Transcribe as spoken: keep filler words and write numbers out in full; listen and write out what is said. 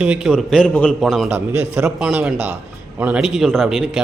ஒரு பேர் புகழ் போன வேண்டாம், மிக சிறப்பான வேண்டாம், அவனை நடிக்க சொல்கிற அப்படின்னு.